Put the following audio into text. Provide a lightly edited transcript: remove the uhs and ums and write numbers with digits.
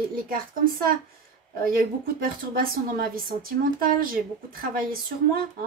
Les cartes comme ça. Il y a eu beaucoup de perturbations dans ma vie sentimentale. J'ai beaucoup travaillé sur moi.